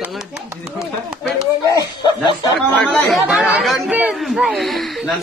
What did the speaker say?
Non-stop, Mama Malay.